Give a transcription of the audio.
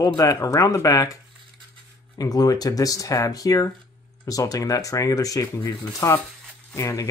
Fold that around the back and glue it to this tab here, resulting in that triangular shape you view from the top. And again,